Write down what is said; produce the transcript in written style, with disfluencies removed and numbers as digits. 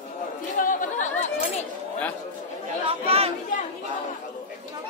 Ini kalau Ya.